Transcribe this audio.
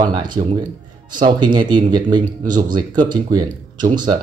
Quan lại triều Nguyễn sau khi nghe tin Việt Minh dục dịch cướp chính quyền, chúng sợ.